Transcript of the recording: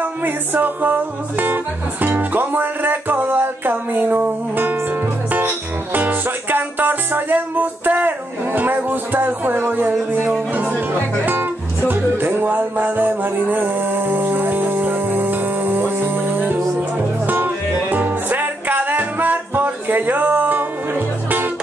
Mis ojos como el recodo al camino. Soy cantor, soy embustero, me gusta el juego y el vino. Tengo alma de marinero. Cerca del mar porque yo.